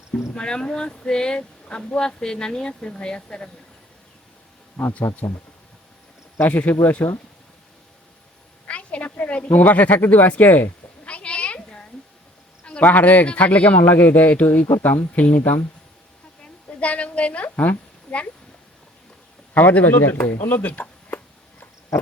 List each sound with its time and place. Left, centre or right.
0.3 s speech: centre
4.8 s speech: centre
6.4 s speech: left
8.6 s a woman's voice: left
11.0 s a sound: left
12.8 s speech: left
13.8 s speech: left
16.4 s a sound: left
18.1 s speech: left
19.5 s speech: left
20.7 s a sound: left